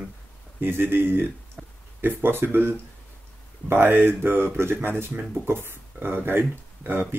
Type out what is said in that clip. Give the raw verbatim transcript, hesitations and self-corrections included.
Easily, if possible, buy the project management book of uh, guide, uh,